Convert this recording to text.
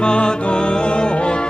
ודור.